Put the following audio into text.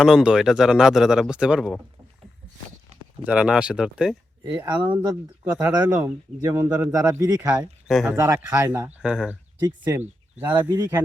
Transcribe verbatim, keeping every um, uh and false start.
আনন্দ, এটা যারা না ধরে তারা বুঝতে পারবো, যারা না আসে ধরতে। এই আনন্দের কথাটা হলো, যেমন ধরেন যারা বিড়ি খায় আর হ্যাঁ হ্যাঁ যারা খায় না, হ্যাঁ হ্যাঁ ঠিক সেম। যারা বিড়ি খায়।